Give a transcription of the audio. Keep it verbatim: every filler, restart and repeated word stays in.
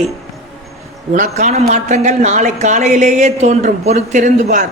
உனக்கான மாற்றங்கள் நாளை காலையிலேயே தோன்றும். பொறுத்திருந்து பார்.